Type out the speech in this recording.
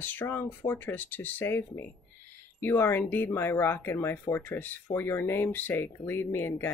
Strong fortress to save me. You are indeed my rock and my fortress. For your name's sake, lead me and guide.